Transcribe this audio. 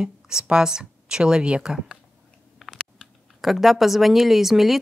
спас человека. Когда позвонили из милиции,